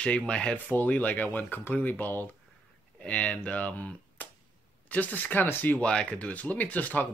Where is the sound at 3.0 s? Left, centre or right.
Left.